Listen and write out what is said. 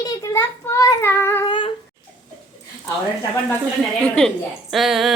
வீடியோக்குள்ள போகலாம். அவரோட டபன் பாக்ஸ்ல நிறைய கிடக்குங்க. ஆ.